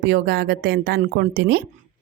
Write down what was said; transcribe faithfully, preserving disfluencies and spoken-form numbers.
ಉಪಯೋಗ ಆಗುತ್ತೆ ಅಂತ ಅಂದ್ಕೊಳ್ತೀನಿ.